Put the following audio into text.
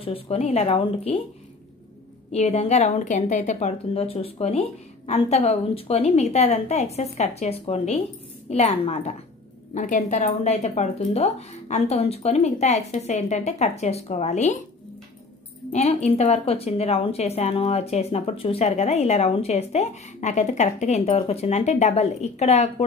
చూసుకొని ఇలా రౌండ్కి ఈ విధంగా రౌండ్కి ఎంత అయితే పడుతుందో చూసుకొని అంత ఉంచుకొని మిగతాదంతా ఎక్సెస్ కట్ చేసుకోండి. ఇలా అన్నమాట. మనకి ఎంత రౌండ్ అయితే పడుతుందో అంత ఉంచుకొని మిగతా ఎక్సెస్ ఏంటంటే కట్ చేసుకోవాలి. నేను ఇంతవరకు వచ్చింది రౌండ్ చేశాను. చేసినప్పుడు చూశారు కదా, ఇలా రౌండ్ చేస్తే నాకైతే కరెక్ట్గా ఇంతవరకు వచ్చింది. అంటే డబల్ ఇక్కడ కూడా.